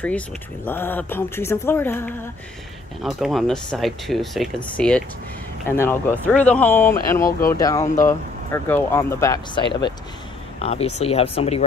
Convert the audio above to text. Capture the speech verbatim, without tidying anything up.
Trees, which we love palm trees in Florida. And I'll go on this side too so you can see it. And then I'll go through the home and we'll go down the, or go on the back side of it. Obviously you have somebody right.